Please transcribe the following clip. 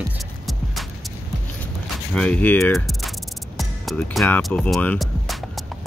Right here, the cap of one.